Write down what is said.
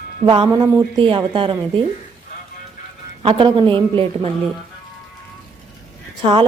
వామనమూర్తి అవతారం ఇది. అక్కడ ఒక నేమ్ ప్లేట్ మళ్ళీ. చాలా.